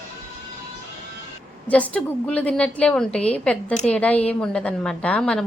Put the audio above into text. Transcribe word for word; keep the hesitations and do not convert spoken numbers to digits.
Just గుగ్గులు తిన్నట్లే ఉంటాయి, పెద్ద తేడా ఏమి ఉండదన్నమాట. మనం.